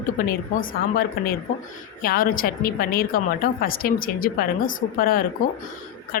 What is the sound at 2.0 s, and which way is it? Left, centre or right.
Speech, left.